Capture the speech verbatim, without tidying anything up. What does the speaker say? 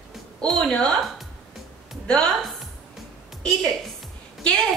Uno, dos y tres. ¿Quieres?